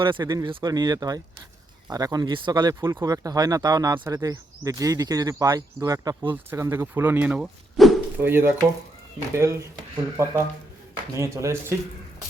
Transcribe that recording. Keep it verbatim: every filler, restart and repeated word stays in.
করে সেদিন বিশেষ করে নিয়ে যেতে হয়। আর এখন গ্রীষ্মকালে ফুল খুব একটা হয় না, তাও নার্সারিতে গিয়েই দিকে যদি পাই দু একটা ফুল, সেখান থেকে ফুলও নিয়ে নেবো। তো এই যে দেখো, বেল ফুল পাতা নিয়ে চলে এসেছি।